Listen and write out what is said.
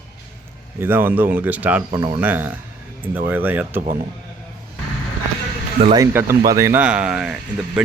இதான் வந்து உங்களுக்கு ஸ்டார்ட் பண்ண உடனே இந்த ஒயர் தான் எர்த்து பண்ணும். இந்த லைன் கட்டுன்னு பார்த்தீங்கன்னா இந்த.